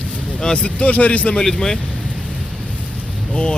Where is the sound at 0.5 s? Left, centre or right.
Left.